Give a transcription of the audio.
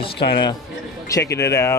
Just kind of checking it out.